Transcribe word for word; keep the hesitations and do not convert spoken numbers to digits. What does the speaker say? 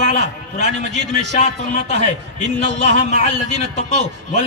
ताला कुरान मजीद में इरशाद फरमाता है, इन्नल्लाह मअल्लज़ीना तक़ौ।